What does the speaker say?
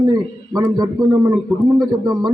మనం జరుపుకుందాం, మనం కుటుంబంగా చెప్దాం.